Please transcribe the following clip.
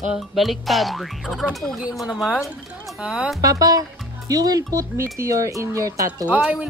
Oh, baliktad. Sobrang pugi mo naman. Ha? Papa, you will put meteor in your tattoo? Oh, I will.